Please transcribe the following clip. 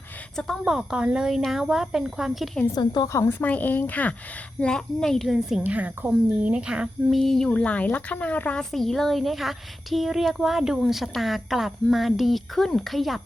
จะต้องบอกก่อนเลยนะว่าเป็นความคิดเห็นส่วนตัวของสมายเองค่ะ และในเดือนสิงหาคมนี้นะคะ มีอยู่หลายลัคนาราศีเลยนะคะ ที่เรียกว่าดวงชะตากลับมาดีขึ้นขยับ